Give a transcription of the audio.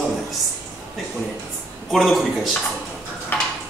ないです。で、これの繰り返し。